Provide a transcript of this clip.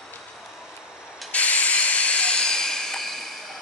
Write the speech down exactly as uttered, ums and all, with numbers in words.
(no speech)